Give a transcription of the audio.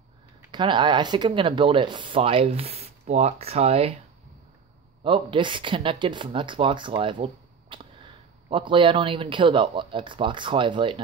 I think I'm gonna build it 5 blocks high. Oh, disconnected from Xbox Live. Well, luckily I don't even care about Xbox Live right now.